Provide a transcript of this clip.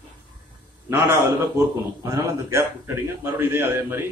நாடா அதில் தான் கோர்க்கணும். அதனால அந்த கேப் விட்டு அடிங்க. மறுபடியும் இதே அதே மாதிரி.